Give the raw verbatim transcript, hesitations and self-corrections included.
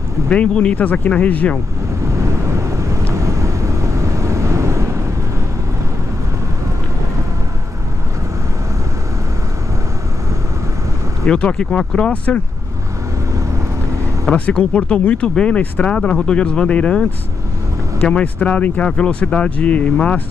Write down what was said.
Bem bonitas aqui na região. Eu tô aqui com a Crosser. Ela se comportou muito bem na estrada, na rodovia dos Bandeirantes, que é uma estrada em que a velocidade máxima